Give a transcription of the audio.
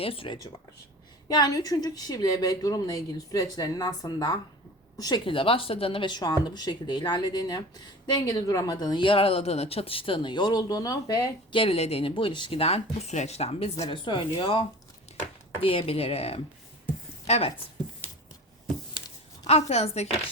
Süreci var. Yani üçüncü kişiyle ve durumla ilgili süreçlerinin aslında bu şekilde başladığını ve şu anda bu şekilde ilerlediğini, dengede duramadığını, yaraladığını, çatıştığını, yorulduğunu ve gerilediğini bu ilişkiden, bu süreçten bizlere söylüyor diyebilirim. Evet. Aklınızdaki